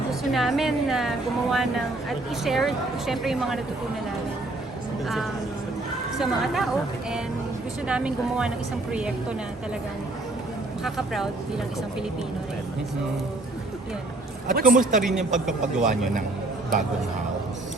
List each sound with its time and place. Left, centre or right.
0.1 s a woman's voice: centre
5.0 s a woman's voice: centre
10.8 s a woman's voice: centre
14.5 s a man's voice: right
15.0 s a woman's voice: centre
15.8 s a man's voice: right